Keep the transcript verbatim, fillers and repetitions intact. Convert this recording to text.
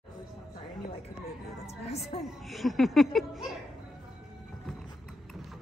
Sorry, I knew I could move you. That's why I was like.